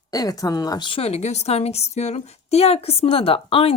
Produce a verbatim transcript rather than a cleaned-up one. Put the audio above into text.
Evet hanımlar, şöyle göstermek istiyorum. Diğer kısmına da aynı.